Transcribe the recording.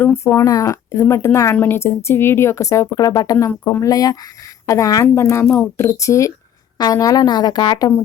ஃபோனை இது மட்டும்தான் ஆன் பண்ணி வச்சிருந்துச்சு. வீடியோக்கு சிவப்பு கலர் பட்டன் அமுக்கும் இல்லையா, அதை ஆன் பண்ணாமல் விட்டுருச்சு. அதனால் நான் அதை காட்ட முடியல.